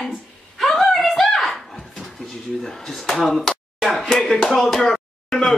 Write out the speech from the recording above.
How hard is that? Why the fuck did you do that? Just calm the down. Get control of your emotions.